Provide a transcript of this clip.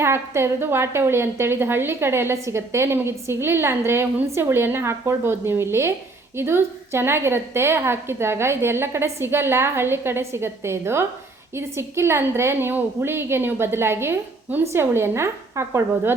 ಹಾಕ್ತಾ ಇರೋದು ವಾಟೆ ಹುಳಿ ಅಂತೇಳಿ. ಇದು ಹಳ್ಳಿ ಕಡೆ ಎಲ್ಲ ಸಿಗುತ್ತೆ. ನಿಮಗೆ ಇದು ಸಿಗಲಿಲ್ಲ ಅಂದರೆ ಹುಣಸೆ ಹುಳಿಯನ್ನು ಹಾಕ್ಕೊಳ್ಬೋದು ನೀವು ಇಲ್ಲಿ. ಇದು ಚೆನ್ನಾಗಿರುತ್ತೆ ಹಾಕಿದಾಗ. ಇದು ಎಲ್ಲ ಕಡೆ ಸಿಗಲ್ಲ, ಹಳ್ಳಿ ಕಡೆ ಸಿಗುತ್ತೆ ಇದು. ಇದು ಸಿಕ್ಕಿಲ್ಲ ಅಂದರೆ ನೀವು ಹುಳಿಗೆ ನೀವು ಬದಲಾಗಿ ಹುಣಸೆ ಹುಳಿಯನ್ನು ಹಾಕ್ಕೊಳ್ಬೋದು.